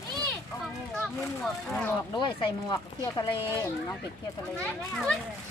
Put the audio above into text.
มีหมวกด้วยใส่หมวกเที่ยวทะเล น้องเป็ดเที่ยวทะเล